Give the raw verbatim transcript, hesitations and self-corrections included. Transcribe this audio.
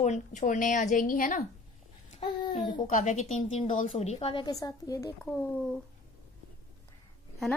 छोड़ने आ जाएंगी, है ना। ये देखो काव्या की तीन तीन डॉल्स हो रही है काव्या के साथ, ये देखो, है ना।